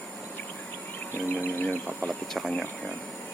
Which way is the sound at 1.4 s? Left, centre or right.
Left.